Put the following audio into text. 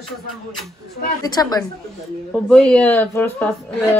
Ti ç'a bën? Po bëj për